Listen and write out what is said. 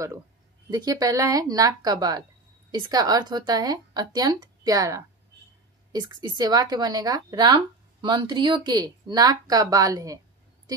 करो। देखिए, पहला है नाक का बाल, इसका अर्थ होता है अत्यंत प्यारा। इससे वाक्य बनेगा, राम मंत्रियों के नाक का बाल है। ठीक।